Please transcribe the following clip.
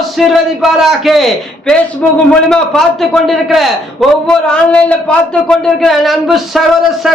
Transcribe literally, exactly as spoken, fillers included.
ஆசீர்வதிப்பாராக. பேஸ்புக் மூலியமா பார்த்து கொண்டிருக்கிற ஒவ்வொரு ஆன்லைன்ல பார்த்து கொண்டிருக்கிற என் அன்பு சகோதர.